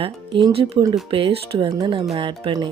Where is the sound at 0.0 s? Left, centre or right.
Centre.